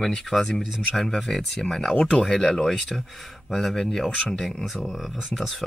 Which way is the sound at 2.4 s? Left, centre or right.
Centre.